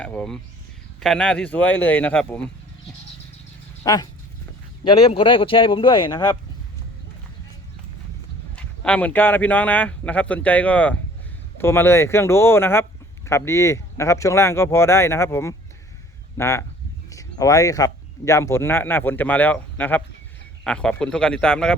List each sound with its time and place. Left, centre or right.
0.0 s speech: centre
3.8 s speech: centre
8.5 s speech: centre